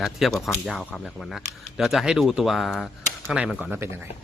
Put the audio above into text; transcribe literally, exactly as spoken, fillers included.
เทียบกับความยาวความอะไรของมันนะ เดี๋ยวจะให้ดูตัว ข้างในมันก่อนว่าเป็นยังไง